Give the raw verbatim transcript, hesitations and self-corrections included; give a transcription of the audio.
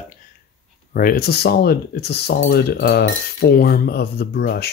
Right? It's a solid, it's a solid uh, form of the brush.